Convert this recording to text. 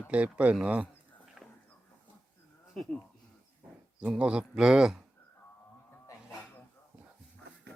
Dle pawg no zoo nkauj tshaj plaws.